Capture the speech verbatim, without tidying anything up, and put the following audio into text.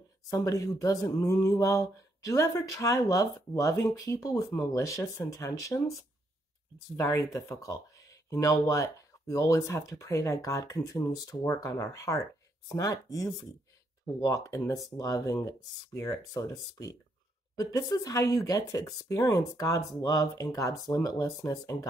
Somebody who doesn't mean you well. Do you ever try love loving people with malicious intentions? It's very difficult. You know what? We always have to pray that God continues to work on our heart. It's not easy to walk in this loving spirit, so to speak. But this is how you get to experience God's love and God's limitlessness and